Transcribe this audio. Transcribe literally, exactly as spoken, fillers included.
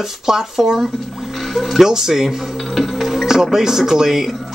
Platform? You'll see. So basically,